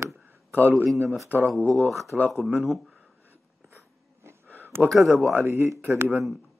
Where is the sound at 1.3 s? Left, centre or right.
Right.